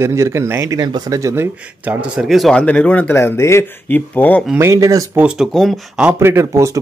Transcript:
தெரிஞ்சிருக்கு. 99% வந்து சான்சஸ் இருக்குது. ஸோ அந்த நிறுவனத்தில் வந்து இப்போ மெயின்டெனன்ஸ் போஸ்ட்டுக்கும் ஆப்ரேட்டர் போஸ்ட்டுக்கும்.